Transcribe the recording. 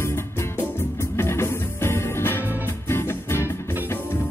(no speech)